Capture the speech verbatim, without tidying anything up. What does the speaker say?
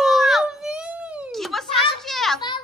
Eu vi! O que você acha que é?